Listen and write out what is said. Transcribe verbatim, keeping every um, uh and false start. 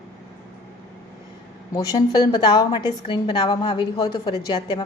Motion film બતાવવા માટે screen બનાવવામાં આવેલી હોય તો ફરજિયાત તેમાં.